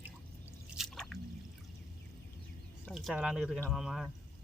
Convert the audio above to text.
கரெக்டாக விளாண்டுக்கிட்டு இருக்கேன் மாமா.